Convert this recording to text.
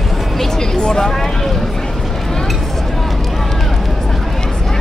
Me too. Water.